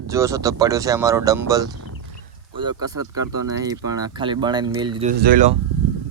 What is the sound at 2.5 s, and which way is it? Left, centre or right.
Speech, centre.